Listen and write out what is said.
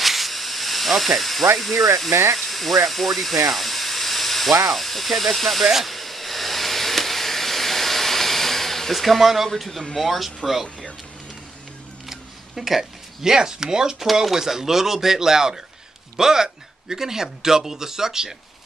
Okay, right here at max, we're at 40 pounds. Wow, okay, that's not bad. Let's come on over to the Morse Pro here. Okay, yes, Morse Pro was a little bit louder, but you're going to have double the suction.